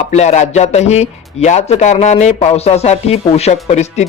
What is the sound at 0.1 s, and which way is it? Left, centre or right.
A man's voice, left.